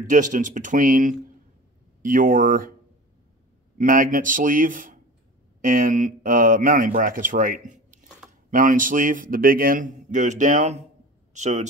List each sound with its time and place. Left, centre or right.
0.0 s a man's voice: right
3.7 s a man's voice: right
7.6 s a sound: right
8.5 s a man's voice: right